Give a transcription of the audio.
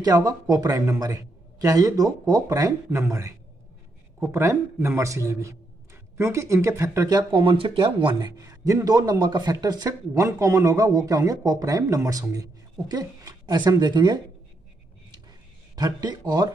क्या होगा, coprime number है। क्या है ये, दो कोप्राइम नंबर है, कोप्राइम नंबर से ये भी, क्योंकि इनके फैक्टर क्या कॉमन सिर्फ क्या 1 है। जिन दो नंबर का फैक्टर सिर्फ 1 कॉमन होगा वो क्या होंगे, कोप्राइम नंबर्स होंगे। ओके, ऐसे हम देखेंगे 30 और